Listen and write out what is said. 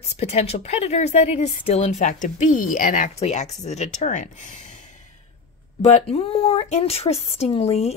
potential predators that it is still in fact a bee and actually acts as a deterrent. But more interestingly